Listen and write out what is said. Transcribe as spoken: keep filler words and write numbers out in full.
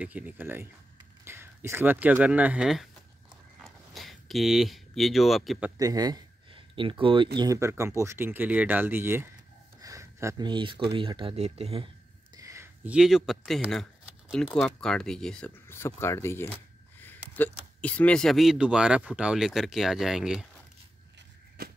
देखिए निकल आई। इसके बाद क्या करना है कि ये जो आपके पत्ते हैं इनको यहीं पर कंपोस्टिंग के लिए डाल दीजिए। साथ में ही इसको भी हटा देते हैं। ये जो पत्ते हैं ना, इनको आप काट दीजिए, सब सब काट दीजिए। तो इसमें से अभी दोबारा फुटाव लेकर के आ जाएंगे।